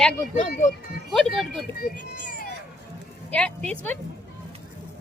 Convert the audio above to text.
Yeah, good, good, good, good, good, good, good. Yeah, this one.